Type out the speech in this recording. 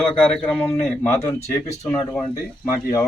కార్యక్రమంని మాతో చేపిస్తున్నటువంటి మాకు ఈ.